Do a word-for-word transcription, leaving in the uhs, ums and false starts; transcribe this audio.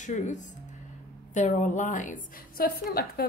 Truth, there are lies. So I feel like that.